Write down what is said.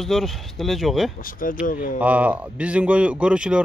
Сөздөр деле жок, э? Башка жок. Биздин көрүүчүлөр.